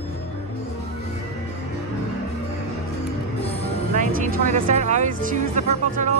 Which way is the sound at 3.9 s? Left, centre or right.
Right.